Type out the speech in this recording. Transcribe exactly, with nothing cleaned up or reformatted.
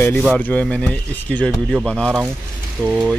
पहली बार जो है मैंने इसकी जो है वीडियो बना रहा हूँ। तो।